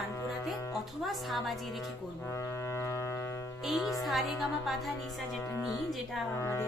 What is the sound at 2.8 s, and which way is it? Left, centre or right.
Music, left.